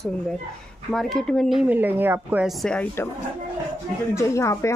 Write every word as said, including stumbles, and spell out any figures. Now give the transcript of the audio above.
सुंदर, मार्केट में नहीं मिलेंगे आपको ऐसे आइटम जो यहाँ पे।